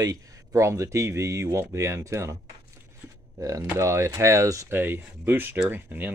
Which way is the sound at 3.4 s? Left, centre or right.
Right.